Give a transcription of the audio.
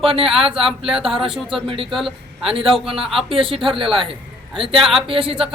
पण आज आपल्या धाराशिवचं मेडिकल आणि दवाखाना अपयशी ठरलेला आहे आणि त्या अपयशीचं.